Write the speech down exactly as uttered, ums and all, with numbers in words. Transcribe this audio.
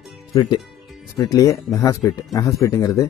Split ஸ்பிளிட்லேயே mega split. Mega ஸ்பிளிட்டுங்கிறது.